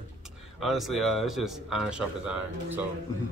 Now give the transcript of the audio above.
Honestly, it's just iron sharpens iron. So.